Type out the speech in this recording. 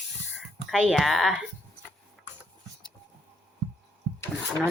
Kaya, ano.